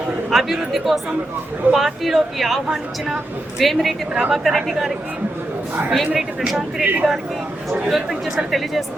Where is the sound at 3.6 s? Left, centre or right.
Centre.